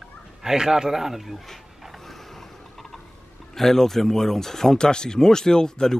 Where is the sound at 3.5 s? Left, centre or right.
Centre.